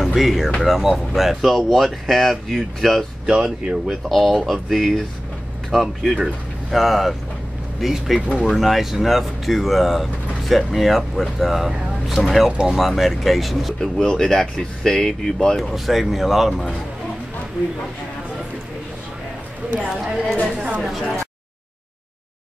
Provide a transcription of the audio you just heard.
Be here, but I'm awful glad. So what have you just done here with all of these computers? These people were nice enough to set me up with some help on my medications. Will it actually save you money? It will save me a lot of money.